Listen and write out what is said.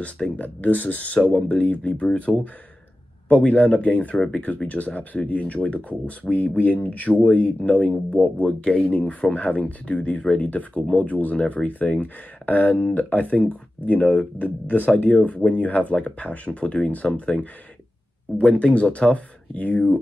Just think that this is so unbelievably brutal. But we land up getting through it because we just absolutely enjoy the course. We enjoy knowing what we're gaining from having to do these really difficult modules and everything. And I think, you know, this idea of when you have like a passion for doing something, when things are tough, you